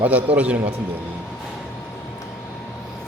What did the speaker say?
맞아 떨어지는 것 같은데.